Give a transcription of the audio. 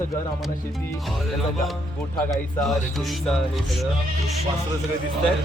घर, आम्हाला शेती, त्यांचा गोठा, गाईचा, शेळीचा, हे सगळं वासरं सगळे दिसत आहेत.